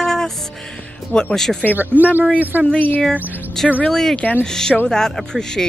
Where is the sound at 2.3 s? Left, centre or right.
Right.